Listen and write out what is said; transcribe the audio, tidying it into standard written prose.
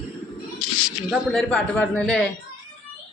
എന്താ പിള്ളേർ പാട്ട് പാടുന്നല്ലേ?